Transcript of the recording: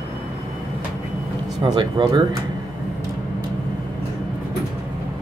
Smells like rubber.